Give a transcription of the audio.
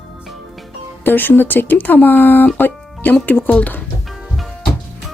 Dur şunu da çekeyim. Tamam. Ay, yamuk gibi oldu.